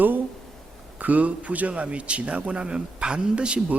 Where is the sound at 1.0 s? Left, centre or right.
Right.